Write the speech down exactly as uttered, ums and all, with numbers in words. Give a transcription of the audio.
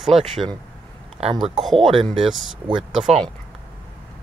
Reflection, I'm recording this with the phone.